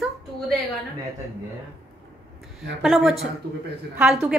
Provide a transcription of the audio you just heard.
तू देगा ना। मैं तो नहीं दे रहा। मतलब वो फालतू के पैसे। फालतू के।